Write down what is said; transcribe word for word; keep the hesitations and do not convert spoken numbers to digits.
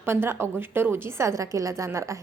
पंधरा ऑगस्ट रोजी साजरा केला जाणार आहे.